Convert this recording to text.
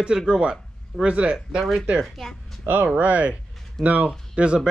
To the Growatt. Where is it at? That right there. Yeah. All right. Now there's a